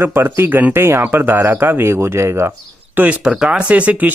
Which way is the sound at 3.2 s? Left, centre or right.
Centre.